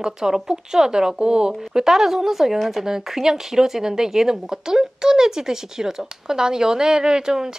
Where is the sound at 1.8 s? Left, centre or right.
Centre.